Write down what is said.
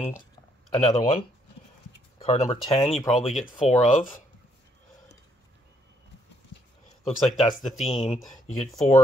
Another one. Card number 10, you probably get 4 of. Looks like that's the theme. You get 4.